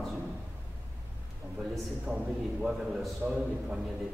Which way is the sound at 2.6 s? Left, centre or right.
Centre.